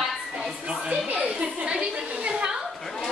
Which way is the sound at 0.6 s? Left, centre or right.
Right.